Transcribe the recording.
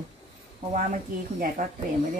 เพราะว่าเมื่อกี้คุณยายก็เตรียมไว้เรียบ